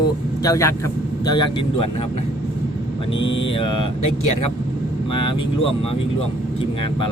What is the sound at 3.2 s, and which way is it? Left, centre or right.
Speech, centre.